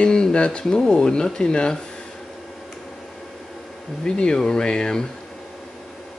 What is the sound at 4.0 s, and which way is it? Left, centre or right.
Speech, left.